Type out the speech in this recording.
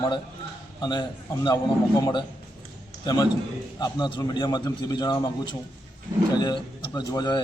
મળે અને અમને આવવાનો મોકો મળે. તેમજ આપના થ્રુ મીડિયા માધ્યમથી બી જણાવવા માગું છું કે આજે આપણે જોવા જઈએ.